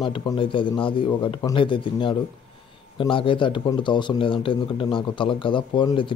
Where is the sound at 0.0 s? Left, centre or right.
Left.